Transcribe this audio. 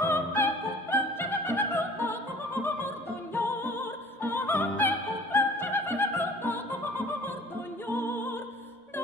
(no speech)